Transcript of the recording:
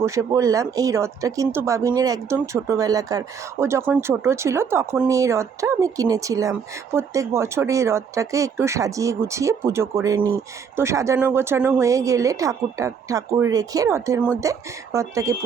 বসে পড়লাম। এই রথটা কিন্তু বাবিনের একদম ছোটোবেলাকার। ও যখন ছোট ছিল তখনই এই রথটা আমি কিনেছিলাম। প্রত্যেক বছর এই রথটাকে একটু সাজিয়ে গুছিয়ে পুজো করে নিই। তো সাজানো গোছানো হয়ে গেলে ঠাকুর রেখে রথের মধ্যে রথটাকে।